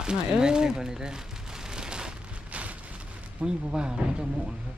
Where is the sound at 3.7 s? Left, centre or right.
Centre.